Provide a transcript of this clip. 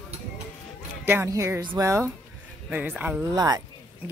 Down here as well, there's a lot.